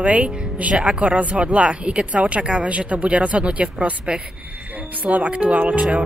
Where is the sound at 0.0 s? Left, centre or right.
Right.